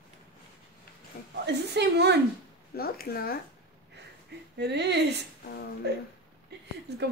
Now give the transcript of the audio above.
Okay. Oh, it's the same one. No, it's not. It is. Let's go.